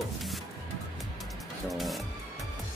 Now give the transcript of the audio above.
So,